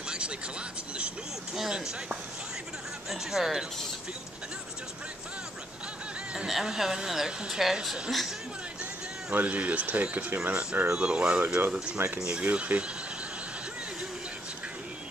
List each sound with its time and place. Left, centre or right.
1.5 s speech: centre
3.1 s speech: centre
6.3 s speech: centre
9.3 s speech: right
10.5 s speech: right